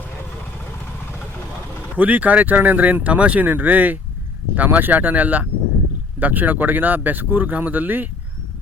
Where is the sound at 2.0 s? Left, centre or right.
Right.